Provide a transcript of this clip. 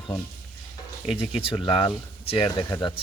এখন এই যে কিছু লাল চেয়ার দেখা যাচ্ছে।